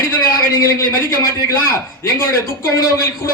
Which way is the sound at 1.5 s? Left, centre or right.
Left.